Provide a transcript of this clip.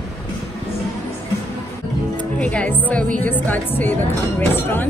Hey guys, so we just got to the Kong restaurant.